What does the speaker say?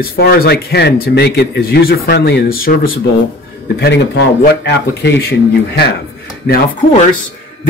As far as I can to make it as user-friendly and as serviceable depending upon what application you have. Now, of course,